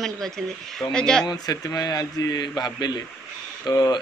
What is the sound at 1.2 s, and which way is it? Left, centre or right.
A man's voice, left.